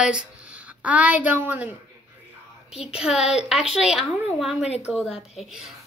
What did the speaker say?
I don't want to, because actually I don't know why I'm going to go that big.